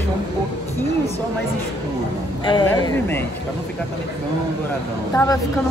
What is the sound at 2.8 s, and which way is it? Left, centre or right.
Speech, centre.